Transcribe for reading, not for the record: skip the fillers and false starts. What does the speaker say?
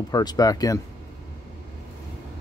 Parts back in.